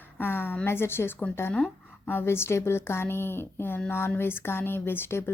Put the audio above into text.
Measure చేసుకుంటాను. Vegetable కానీ non veg కానీ వెజిటేబుల్.